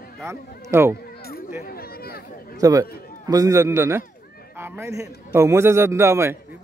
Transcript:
औ जाबाय, मोजां जादों दा ने? औ मोजां जादों दा आमाय?